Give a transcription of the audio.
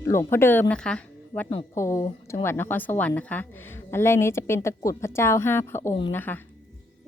หลวงพ่อเดิมนะคะ วัดหนองโพจังหวัดนครสวรรค์นะคะ อันแรกนี้จะเป็นตะกรุดพระเจ้าห้าพระองค์นะคะ